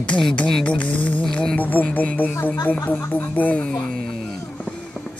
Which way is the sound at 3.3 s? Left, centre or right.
Left.